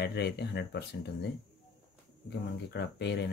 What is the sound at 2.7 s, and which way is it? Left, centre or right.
Speech, left.